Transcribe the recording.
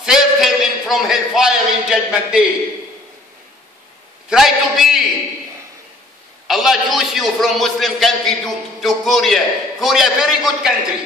Saved him from hellfire in Judgment Day. Try to be. Allah choose you from Muslim country to Korea. Korea, very good country.